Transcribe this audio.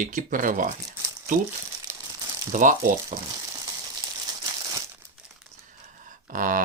Які переваги? Тут два отвори.